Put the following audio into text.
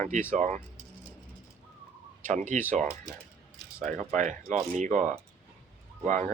ที่สอง ชั้นที่สองนะใส่เข้าไปรอบนี้ก็ วาง